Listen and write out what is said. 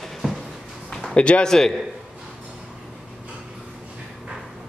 Hey, Jesse.